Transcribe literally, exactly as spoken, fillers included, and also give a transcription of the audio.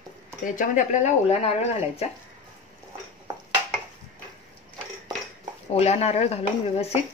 त्याच्यामध्ये आपल्याला ओला नारळ घालायचा आहे. ओला नारळ घालून व्यवस्थित.